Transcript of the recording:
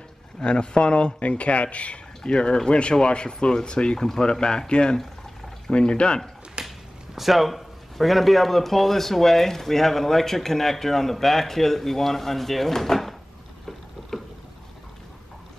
And a funnel and catch your windshield washer fluid so you can put it back in when you're done. So we're going to be able to pull this away. We have an electric connector on the back here that we want to undo.